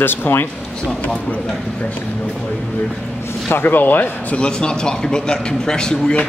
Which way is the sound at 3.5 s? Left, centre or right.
Left.